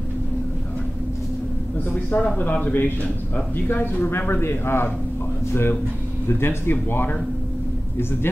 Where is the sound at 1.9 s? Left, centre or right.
Left.